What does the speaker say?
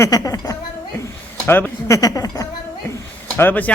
હવે પછી.